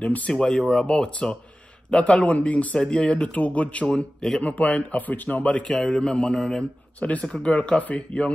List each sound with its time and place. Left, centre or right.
0.0 s speech: left
0.3 s speech: centre
7.0 s speech: left
7.2 s speech: centre
7.5 s speech: left